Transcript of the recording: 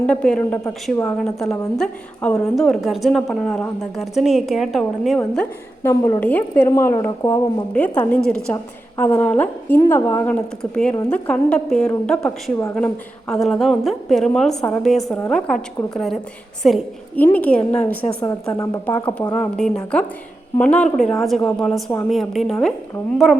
பேருண்ட பக்ஷி வாகனத்தில் வந்து அவர் வந்து ஒரு கர்ஜனை பண்ணினாராம். அந்த கர்ஜனையை கேட்ட உடனே வந்து நம்மளுடைய பெருமாளோட கோபம் அப்படியே தணிஞ்சிருச்சாம். அதனால் இந்த வாகனத்துக்கு பேர் வந்து கண்ட பேருண்ட பக்ஷி வாகனம். அதில் தான் வந்து பெருமாள் சரபேஸ்வரராக காட்சி கொடுக்குறாரு. சரி, இன்றைக்கி என்ன விசேஷத்தை நம்ம பார்க்க போகிறோம் அப்படின்னாக்கா, மன்னார்குடி ராஜகோபால சுவாமி அப்படின்னாவே ரொம்ப ரொம்ப